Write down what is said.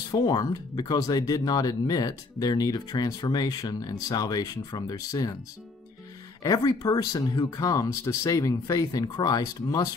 Transformed because they did not admit their need of transformation and salvation from their sins. Every person who comes to saving faith in Christ must